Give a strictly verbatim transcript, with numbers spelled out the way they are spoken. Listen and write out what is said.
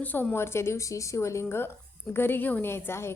सोमवारच्या दिवशी शिवलिंग घरी घेऊन यायचं आहे.